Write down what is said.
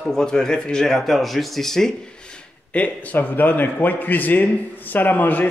Pour votre réfrigérateur juste ici. Et ça vous donne un coin cuisine, salle à manger.